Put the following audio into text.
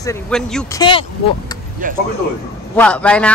City when you can't walk. Yes. What we doing? What, right now?